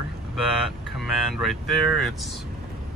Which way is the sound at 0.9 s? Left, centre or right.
Centre.